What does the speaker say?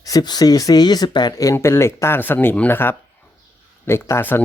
14C 28N เป็นเหล็กต้านสนิมนะครับ เหล็กต้านส